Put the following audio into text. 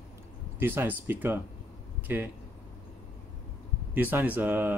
This one is speaker. Okay. This one is a